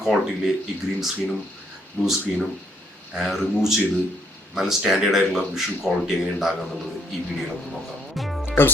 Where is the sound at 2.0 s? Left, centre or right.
Centre.